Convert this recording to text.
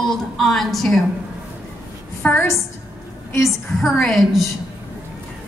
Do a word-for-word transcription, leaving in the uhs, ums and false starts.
Hold on to. First is courage.